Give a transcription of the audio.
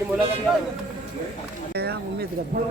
उमेद.